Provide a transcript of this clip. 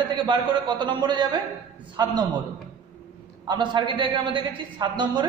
থেকে বার করে কত নম্বরে যাবে? 7 নম্বরে। আমরা সার্কিট ডায়াগ্রামে দেখেছি 7 নম্বরে।